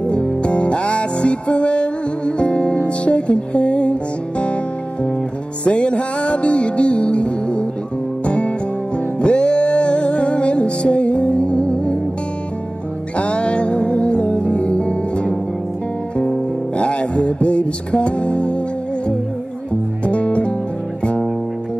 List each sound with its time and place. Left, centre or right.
0.0 s music: left
5.7 s music: left
13.2 s music: left
20.1 s music: left